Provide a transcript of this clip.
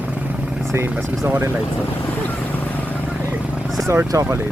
Same, mas gusto ko rin light salt. Or chocolate.